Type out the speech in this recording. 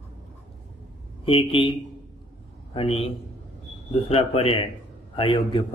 एक येईल आणि दुसरा पर्याय हा योग्य.